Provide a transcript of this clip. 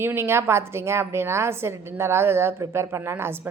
ஈவினிங்காக பார்த்துட்டிங்க அப்படின்னா சரி டின்னராவது ஏதாவது ப்ரிப்பேர் பண்ணலான்னு ஹஸ்பண்ட்.